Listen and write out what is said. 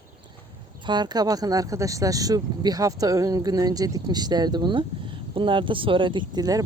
Farka bakın arkadaşlar, şu bir hafta 10 gün önce dikmişlerdi bunu. Bunlar da sonra diktiler.